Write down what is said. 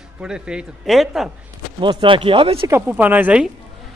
Por defeito. Eita! Mostrar aqui. Abre esse capô pra nós aí.